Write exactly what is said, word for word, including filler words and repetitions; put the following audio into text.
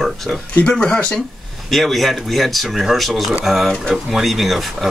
So you've been rehearsing? Yeah, we had we had some rehearsals uh, one evening of, of.